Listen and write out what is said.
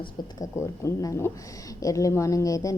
మనస్ఫూర్తిగా కోరుకుంటున్నాను. Early morning అయితే.